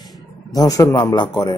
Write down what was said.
ধর্ষণ মামলা করেন।